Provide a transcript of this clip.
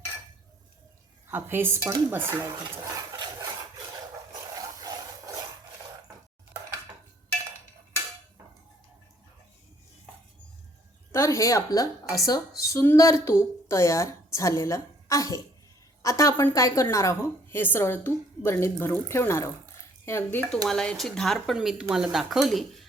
हा फेस पण बसला आहे त्याचा. तर हे आपलं असं सुंदर तूप तयार झालेलं आहे. आता आपण काय करणार आहोत, हे सरळ तूप बरणीत भरून ठेवणार आहोत. हे अगदी तुम्हाला याची धार पण मी तुम्हाला दाखवली.